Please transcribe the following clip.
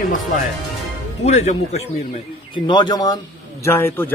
मसला है पूरे जम्मू कश्मीर में कि नौजवान जाए तो।